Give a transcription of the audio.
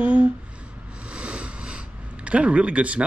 It's got a really good smell.